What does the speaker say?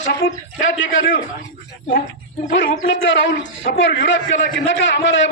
सपूत त्या ठिकाणी उपलब्ध राहून सपोर विरोध केला की नका आम्हाला.